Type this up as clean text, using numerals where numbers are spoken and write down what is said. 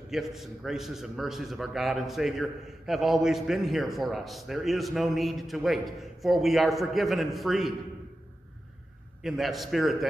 Gifts and graces and mercies of our God and Savior have always been here for us. There is no need to wait, for we are forgiven and freed. In that spirit,